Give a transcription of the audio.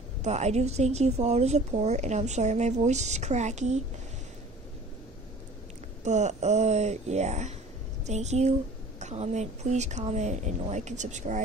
But I do thank you for all the support, and I'm sorry my voice is cracky. But, yeah. Thank you. Comment, please comment and like and subscribe.